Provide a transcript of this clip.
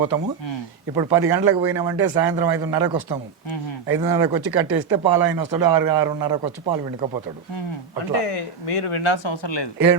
పోతాము. ఇప్పుడు 10 గంటలకు పోయినామంటే సాయంత్రం 5:30కు వస్తాము. 5:30కు వచ్చి కట్టేస్తే పాలు ఆయన వస్తాడు, 6, 6:30కు వచ్చి పాలు పిండుకపోతాడు. అంటే మీరు వినాల్సిన అవసరం లేదు.